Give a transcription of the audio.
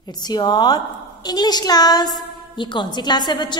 It's your English class. ये कौन सी class है बच्चों?